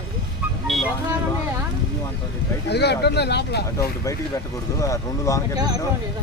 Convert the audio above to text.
అటు ఒకటి బయటికి పెట్టకూడదు, ఆ రెండు లోనకే పెట్టినా.